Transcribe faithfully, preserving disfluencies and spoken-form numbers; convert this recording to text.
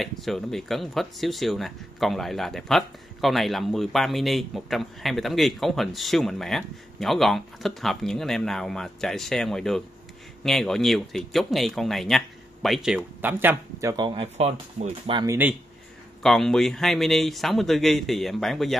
Sườn nó bị cấn hết xíu xíu nè, còn lại là đẹp hết. Con này là mười ba mini một trăm hai mươi tám gi ga bai, cấu hình siêu mạnh mẽ, nhỏ gọn, thích hợp những anh em nào mà chạy xe ngoài đường nghe gọi nhiều thì chốt ngay con này nha. bảy triệu tám trăm cho con iPhone mười ba mini. Còn mười hai mini sáu mươi tư gi ga bai thì em bán với giá.